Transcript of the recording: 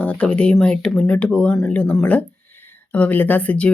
കവിതയുമായിട്ട് മുന്നോട്ട് പോവുകയാണല്ലോ നമ്മൾ. അപ്പോൾ ലതാ സിജു.